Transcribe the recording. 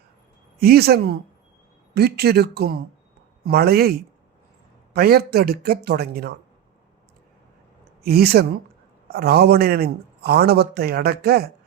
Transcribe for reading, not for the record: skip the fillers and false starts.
ஈசன் வீற்றிருக்கும் மலையை பெயர்த்தெடுக்கத் தொடங்கினான். ஈசன் ராவணனின் ஆணவத்தை அடக்க.